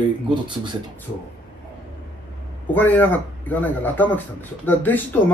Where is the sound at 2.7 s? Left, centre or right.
Centre.